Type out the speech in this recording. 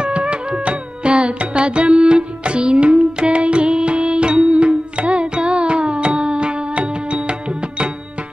तत्पदं चिन्तयेयं सदा।